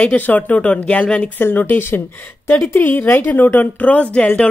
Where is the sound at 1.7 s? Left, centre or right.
Left.